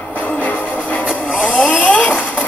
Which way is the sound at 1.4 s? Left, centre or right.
Left.